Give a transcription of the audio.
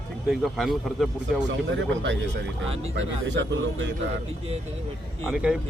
ते एकदा फायनल खर्च पुढच्या वर्षी सौंदर्य पण पाहिजे सर इथे. विदेशातून लोक येतात. आणि काही.